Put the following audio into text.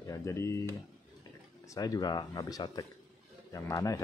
Ya, jadi saya juga nggak bisa tag yang mana ya.